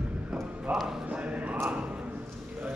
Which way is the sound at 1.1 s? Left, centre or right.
Right.